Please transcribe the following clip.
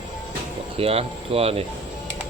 มะเขือทั่วนี่